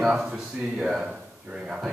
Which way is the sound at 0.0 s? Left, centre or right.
Centre.